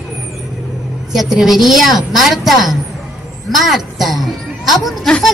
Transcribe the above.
¿Se atrevería, Marta? Marta, a vos no te falta.